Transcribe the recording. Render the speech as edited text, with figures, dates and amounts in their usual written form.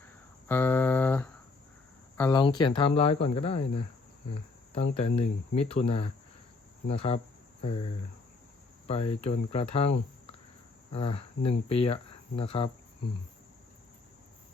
ลองเขียนไทม์ไลน์ก่อนก็ได้นะ ตั้งแต่ 1 มิถุนายนนะครับ ไปจนกระทั่ง1 ปีอะนะครับ